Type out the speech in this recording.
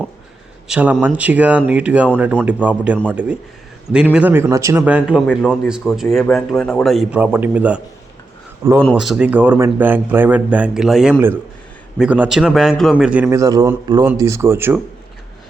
చాలా మంచిగా నీట్గా ఉన్నటువంటి ప్రాపర్టీ అనమాట ఇది. దీని మీద మీకు నచ్చిన బ్యాంక్లో మీరు లోన్ తీసుకోవచ్చు. ఏ బ్యాంక్లో అయినా కూడా ఈ ప్రాపర్టీ మీద లోన్ వస్తుంది. Government bank, private bank ఇలా ఏం లేదు. మీకు నచ్చిన బ్యాంక్లో మీరు దీని మీద లోన్ తీసుకోవచ్చు.